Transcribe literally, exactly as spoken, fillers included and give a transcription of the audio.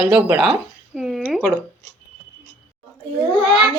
ಅಲ್ದೋಗ್ಬೇಡ, ಕೊಡು.